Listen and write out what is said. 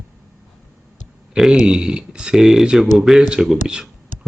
A 세제곱의 제곱이죠.